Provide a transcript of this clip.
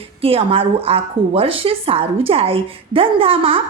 કે અમારું આખું વર્ષ સારું જાય, ધંધામાં.